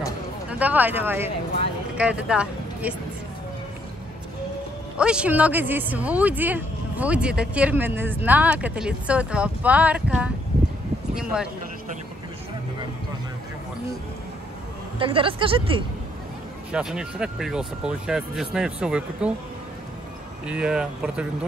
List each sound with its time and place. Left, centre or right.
0.5 s speech: centre
4.9 s speech: centre
11.3 s speech: centre
15.0 s speech: centre
16.7 s speech: centre
20.4 s speech: centre